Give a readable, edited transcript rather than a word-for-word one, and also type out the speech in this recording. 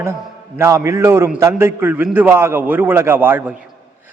நாம் எல்லோரும் தந்தைக்குள் விந்துவாக ஒரு உலக வாழ்வையும்.